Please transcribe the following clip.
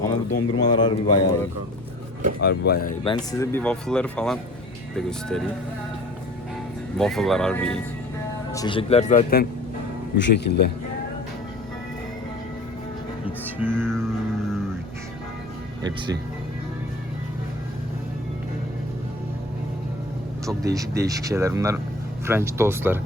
Ama bu dondurmalar harbi bayağı iyi. Harbi bayağı iyi. Ben size bir waffle'ları falan da göstereyim. Waffle'lar harbi iyi. İçecekler zaten bu şekilde. It's huge. Hepsi. Çok değişik değişik şeyler. Bunlar French toastlar.